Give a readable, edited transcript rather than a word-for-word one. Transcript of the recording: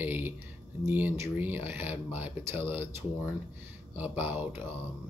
A knee injury. I had my patella torn about